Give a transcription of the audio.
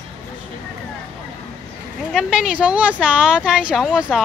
你跟贝尼说握手，他很喜欢握手。